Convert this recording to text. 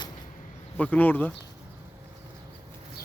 Bakın orada.